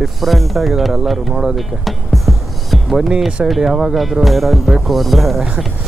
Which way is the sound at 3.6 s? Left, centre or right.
Centre.